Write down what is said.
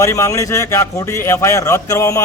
મારી માંગણી છે કે આ ખોટી એફઆઈઆર રદ કરવામાં.